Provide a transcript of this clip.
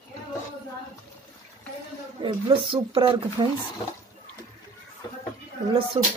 எவ்வளோ சூப்பராக இருக்குது ஃப்ரெண்ட்ஸ், எவ்வளோ சூப்பர்.